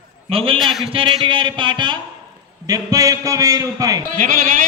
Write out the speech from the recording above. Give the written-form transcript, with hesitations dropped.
మొగుళ్ళ కృష్ణారెడ్డి గారి పాట 71,000 రూపాయలు.